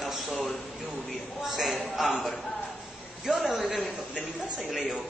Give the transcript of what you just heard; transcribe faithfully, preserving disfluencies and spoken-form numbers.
Sol, lluvia, sed, hambre. Yo le doy de mi, de mi casa, yo le llevo.